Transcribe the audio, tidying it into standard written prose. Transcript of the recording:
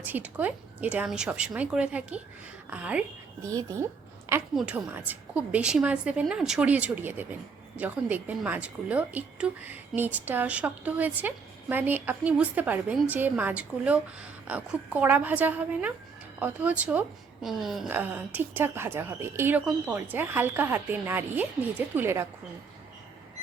ছিটকোয়, এটা আমি সবসময় করে থাকি। আর দিয়ে দিন এক মুঠো মাছ, খুব বেশি মাছ দেবেন না, ছড়িয়ে ছড়িয়ে দেবেন। যখন দেখবেন মাছগুলো একটু নিচটা শক্ত হয়েছে, মানে আপনি বুঝতে পারবেন যে মাছগুলো খুব কড়া ভাজা হবে না, অথচ ঠিকঠাক ভাজা হবে, এই রকম পর্যায়ে হালকা হাতে নাড়িয়ে ভেজে তুলে রাখুন।